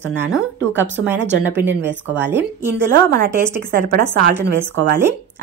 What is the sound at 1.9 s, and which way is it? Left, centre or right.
Speech, right.